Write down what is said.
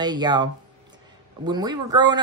Me, y'all. When we were growing